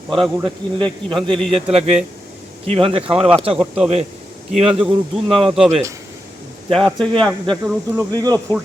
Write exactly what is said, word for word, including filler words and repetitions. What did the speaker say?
ওরা গরুটা কিনলে কী ভান নিয়ে যেতে লাগবে, কী ভান খামারে বাচ্চা করতে হবে, কী ভান গরুর দুধ নামাতে হবে। দেখা যাচ্ছে যে একটা নতুন লোক নিয়ে গেলো ফুল।